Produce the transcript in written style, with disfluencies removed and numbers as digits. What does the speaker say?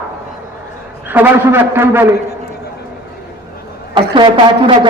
সবাই শুধু একটাই বলে, আজকে এতাহাতিরা।